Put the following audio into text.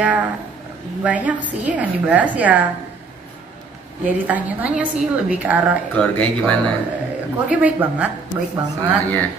Ya banyak sih yang dibahas ya. Ya ditanya-tanya sih lebih ke arah keluarganya gimana? Keluarga baik banget, baik banget. Semuanya.